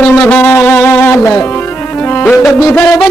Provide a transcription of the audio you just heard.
محال.